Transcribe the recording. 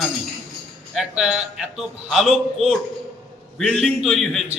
একটা এত ভালো কোর্ট বিল্ডিং তৈরি হয়েছে।